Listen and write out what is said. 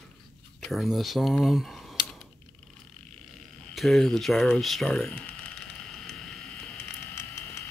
Turn this on. Okay, the gyro's starting.